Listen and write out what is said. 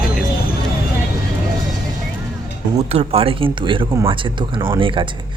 সমুদ্রের পাড়ে কিন্তু এরকম মাছের দোকান অনেক আছে।